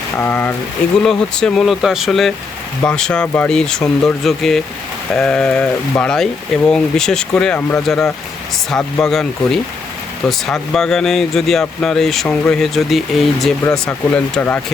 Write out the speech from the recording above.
আর এগুলো হচ্ছে মূলত আসলে বাসা বাড়ির সৌন্দর্যকে বাড়ায় এবং বিশেষ করে আমরা যারা ছাদ বাগান করি, তো ছাদ বাগানে যদি আপনার এই সংগ্রহে যদি এই জেব্রা সাকুলেন্টটা রাখেন।